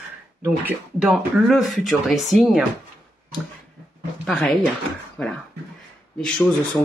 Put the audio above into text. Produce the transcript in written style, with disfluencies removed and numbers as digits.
Donc, dans le futur dressing, pareil, voilà. Les choses sont